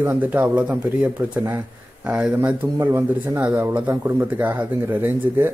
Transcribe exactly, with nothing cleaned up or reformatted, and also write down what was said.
வந்துட்டு அவ்வளோதான் பெரிய பிரச்சனை, இது மாதிரி தும்மல் வந்துருச்சுன்னா அது அவ்வளோதான் குடும்பத்துக்கு ஆகாதுங்கிற ரேஞ்சுக்கு.